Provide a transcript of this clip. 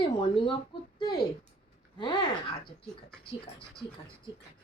Morning walk করতে? হ্যাঁ, আচ্ছা ঠিক আছে, ঠিক আছে, ঠিক আছে, ঠিক আছে।